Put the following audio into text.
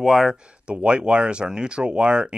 Wire. The white wire is our neutral wire.